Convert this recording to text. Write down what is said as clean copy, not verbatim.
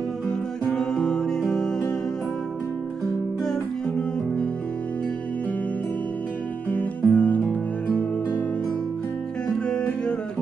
La gloria del mio nome, l'albero che regala.